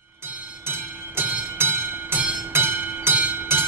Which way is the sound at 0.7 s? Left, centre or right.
Right.